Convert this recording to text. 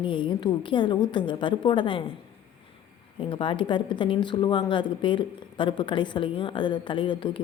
தண்ணியையும் தூக்கி அதில் ஊற்றுங்க. பருப்போடு தான். எங்கள் பாட்டி பருப்பு தண்ணின்னு சொல்லுவாங்க, அதுக்கு பேர். பருப்பு கடைசலையும் அதில் தலையில் தூக்கி.